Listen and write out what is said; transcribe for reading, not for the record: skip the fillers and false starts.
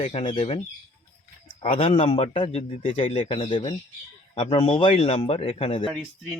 এখানে দেবেন। আধার নাম্বারটা যদি দিতে চাইলে এখানে দেবেন। আপনার মোবাইল নাম্বার এখানে দেবেন। স্ত্রী।